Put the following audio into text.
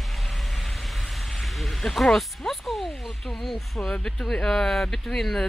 Across Moscow to move between.